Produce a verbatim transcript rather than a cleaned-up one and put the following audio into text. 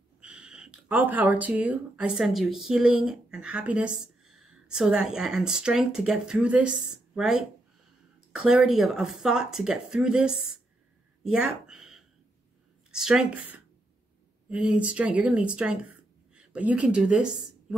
All power to you. I send you healing and happiness so that, and strength to get through this, right? Clarity of, of thought to get through this. Yeah. Strength. You need strength. You're gonna need strength. But you can do this. You